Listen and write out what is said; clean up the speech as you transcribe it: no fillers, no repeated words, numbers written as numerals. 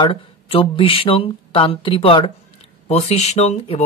24 নং, তান্ত্রিপাড় 25 নং এবং।